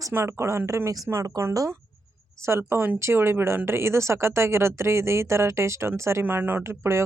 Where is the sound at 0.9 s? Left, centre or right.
Right.